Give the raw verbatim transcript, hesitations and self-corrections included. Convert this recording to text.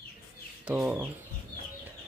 तो।